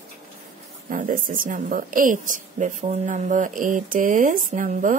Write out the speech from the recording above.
Now this is number 8. Before number 8 is number